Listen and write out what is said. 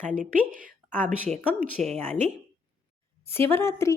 కలిపి అభిషేకం చేయాలి. శివరాత్రి.